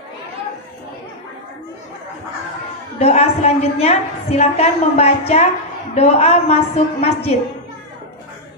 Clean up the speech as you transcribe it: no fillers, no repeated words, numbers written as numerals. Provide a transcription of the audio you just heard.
Doa selanjutnya, silakan membaca doa masuk masjid.